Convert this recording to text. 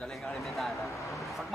จะเล่นก็เล่นไม่ได้แล้ว